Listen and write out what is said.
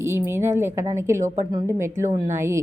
ఈ మీనార్లు ఎక్కడానికి లోపటి నుండి మెట్లు ఉన్నాయి.